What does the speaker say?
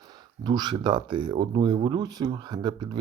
Душі дати одну еволюцію для підвищення.